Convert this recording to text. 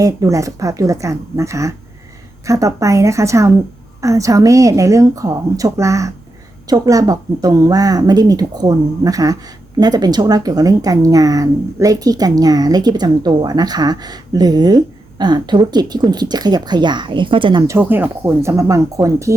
ษดูแลสุขภาพดูแลกันนะคะ ค่ะต่อไปนะคะชาวเมษในเรื่องของโชคลาภ โชคลาภบอกตรงว่าไม่ได้มีทุกคนนะคะ น่าจะเป็นโชคลาภเกี่ยวกับเรื่องการงาน เลขที่การงาน เลขที่ประจำตัวนะคะ หรือ ธุรกิจที่คุณคิดจะขยับขยาย ก็จะนำโชคให้กับคุณสำหรับบางคนที่